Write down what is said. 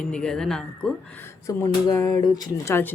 కదా నాకు. సో మున్నుగాడు చాలా.